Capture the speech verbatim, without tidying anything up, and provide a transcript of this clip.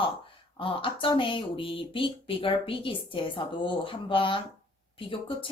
어, 앞전에 우리 big, bigger, biggest에서도 한번 비교급.